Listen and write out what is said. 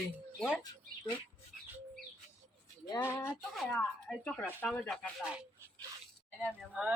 ઓય. લ્યા, તો આ ચોક રસ્તામાં જકડતા.